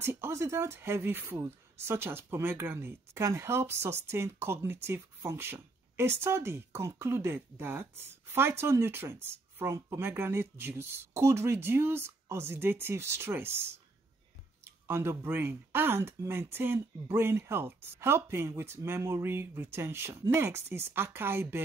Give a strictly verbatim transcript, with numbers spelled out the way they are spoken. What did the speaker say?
Antioxidant-heavy food such as pomegranate can help sustain cognitive function. A study concluded that phytonutrients from pomegranate juice could reduce oxidative stress on the brain and maintain brain health, helping with memory retention. Next is acai berry.